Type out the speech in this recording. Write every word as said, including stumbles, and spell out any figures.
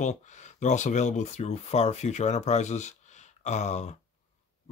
They're also available through Far Future Enterprises. Uh,